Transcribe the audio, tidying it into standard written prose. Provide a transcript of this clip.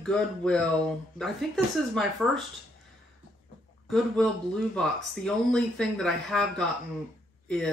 Goodwill. I think this is my first Goodwill Bluebox. The only thing that I have gotten is